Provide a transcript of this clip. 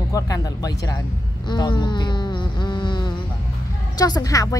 គាត់កាន់តែល្បីច្រើនតទៅមុខទៀត។ បាទ។ ចុះសង្ហៈវិញ?